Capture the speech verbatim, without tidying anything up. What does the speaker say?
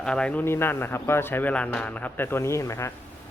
อะไรนู่นนี่นั่นนะครับ ก็ใช้เวลานานนะครับ แต่ตัวนี้เห็นไหมฮะ